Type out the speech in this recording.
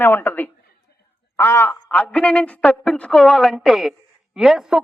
ఉంటది. ఆ అగ్ని నుంచి తప్పించుకోవాలంటే యేసు.